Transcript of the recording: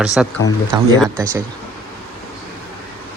प्रसाद खाऊन घे. थांबूया आता.